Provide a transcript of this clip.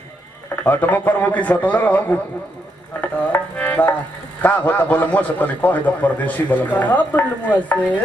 हटबो करबो कि सटल रहबो? वाह। का होता बोले मुँह से तनी कह दो परदेसी बोले। कहा बोलमुआ से?